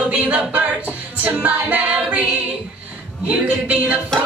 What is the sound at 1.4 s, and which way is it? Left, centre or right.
Speech, right.